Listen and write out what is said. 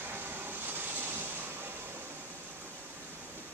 (no speech)